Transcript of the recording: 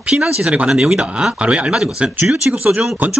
피난시설에 관한 내용이다. 괄호에 알맞은 것은 주유 취급소 중 건축